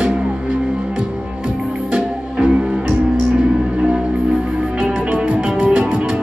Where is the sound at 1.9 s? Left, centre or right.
Right.